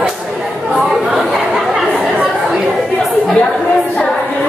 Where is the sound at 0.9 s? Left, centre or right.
Centre.